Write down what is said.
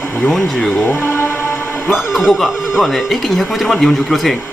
45？うわ、ここか。うわね、駅200mまで45キロ制限。